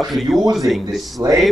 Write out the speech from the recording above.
Actually using this slave.